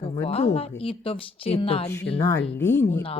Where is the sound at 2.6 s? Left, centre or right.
Centre.